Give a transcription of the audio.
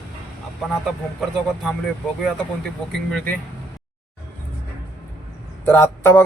आपण आता भूमकर चौकात थांबलोय, बघूया आता कोणती बुकिंग मिळते. तर आत्ता बघा.